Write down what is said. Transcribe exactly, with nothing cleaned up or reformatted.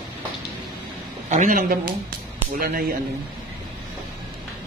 Ari na lang damo. Wala na yung ano.